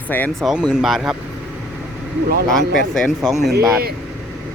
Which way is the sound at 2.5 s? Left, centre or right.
Centre.